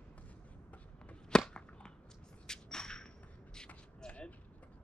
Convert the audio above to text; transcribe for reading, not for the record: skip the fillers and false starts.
Go ahead.